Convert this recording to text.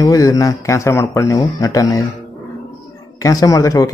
ನೀವು ಇದನ್ನು ಕ್ಯಾನ್ಸಲ್ ಮಾಡ್ಕೊಳ್ಳಿ. ನೀವು ನೆಟ್ಟನ್ನು ಕ್ಯಾನ್ಸಲ್ ಮಾಡಿದ ತಕ್ಷಣ ಓಕೆ.